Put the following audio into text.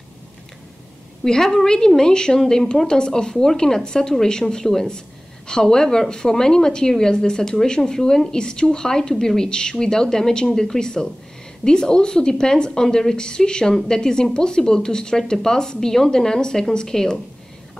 We have already mentioned the importance of working at saturation fluence. However, for many materials, the saturation fluence is too high to be reached without damaging the crystal. This also depends on the restriction that is impossible to stretch the pulse beyond the nanosecond scale.